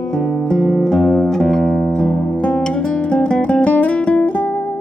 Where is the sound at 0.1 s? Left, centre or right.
Centre.